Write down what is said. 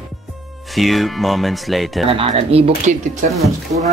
Few moments later. Akan-akan ibuk kit, sana,